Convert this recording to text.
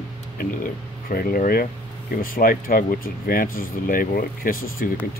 Into the cradle area. Give a slight tug which advances the label. It kisses to the container.